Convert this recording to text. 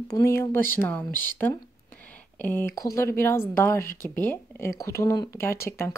Bunu yılbaşına almıştım. Kolları biraz dar gibi. Kotonun gerçekten.